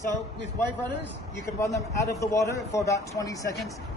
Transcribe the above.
So with WaveRunners, you can run them out of the water for about 20 seconds.